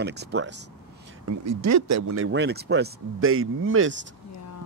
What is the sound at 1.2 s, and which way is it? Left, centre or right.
Speech, right.